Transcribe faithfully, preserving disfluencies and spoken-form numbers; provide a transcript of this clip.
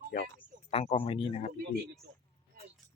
เดี๋ยวตั้งกล้องไว้นี่นะครับพี่ๆ